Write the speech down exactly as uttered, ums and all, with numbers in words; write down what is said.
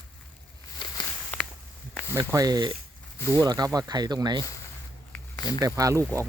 ไม่ค่อยรู้หรอกครับว่าไข่ตรงไหน เห็นแต่พาลูกออก